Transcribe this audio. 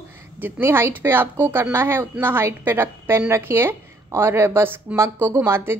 जितनी हाइट पे आपको करना है उतना हाइट पे पेन रखिए और बस मग को घुमाते।